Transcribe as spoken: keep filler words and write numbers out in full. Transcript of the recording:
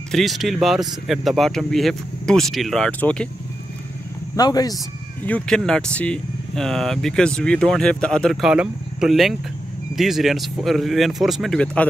Three steel bars. At the bottom we have two steel rods. Okay, now guys, you cannot see uh, because we don't have the other column to link these reinforcement with other.